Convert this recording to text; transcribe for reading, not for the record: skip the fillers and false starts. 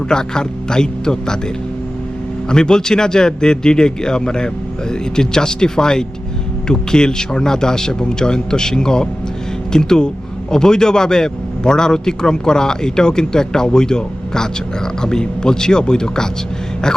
রাখার দায়িত্ব তাদের। আমি বলছি না যে they did মানে it is justified to kill Swarna Das এবং জয়ন্ত সিংহ, কিন্তু অবৈধভাবে বর্ডার অতিক্রম করা এটাও কিন্তু একটা অবৈধ কাজ, আমি বলছি অবৈধ কাজ। এখন।